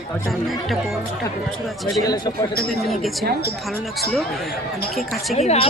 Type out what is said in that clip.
তার না একটা বড় একটা প্রচুর আছে, সেই কুকুরটাকে নিয়ে গেছিল, খুব ভালো লাগছিল। অনেকে কাছে গিয়ে।